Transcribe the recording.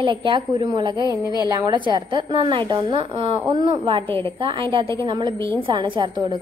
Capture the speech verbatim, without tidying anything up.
ഏലക്ക, കുരുമുളക് എന്നിവയെല്ലാം കൂടെ ചേർത്ത് നന്നായിട്ടൊന്ന് ഒന്ന് വാട്ടിയെടുക്കുക. അതിന്റെ അകത്തേക്ക് നമ്മൾ ബീൻസാണ് ചേർത്ത് കൊടുക്കുക.